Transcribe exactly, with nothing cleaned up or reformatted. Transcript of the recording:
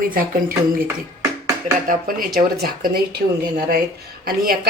मी झाकण ठेवून घेते. तर आता आपण याच्यावर झाकणही ठेवून घेणार आहेत आणि एका.